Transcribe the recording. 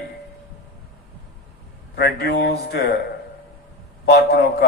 Produced parthenocarpic.